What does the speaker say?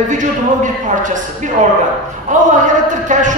Vücudumun bir parçası, bir organ. Allah yaratırken